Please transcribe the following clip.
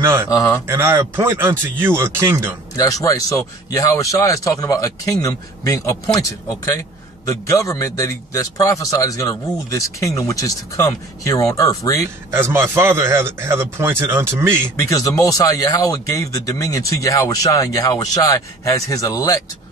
9. And I appoint unto you a kingdom. That's right. So Yahawashi is talking about a kingdom being appointed, okay? The government that's prophesied is going to rule this kingdom which is to come here on earth. Read. As my Father hath appointed unto me. Because the Most High Yahweh gave the dominion to Yahawashi, and Yahawashi has his elect.